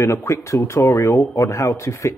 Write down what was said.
Doing a quick tutorial on how to fit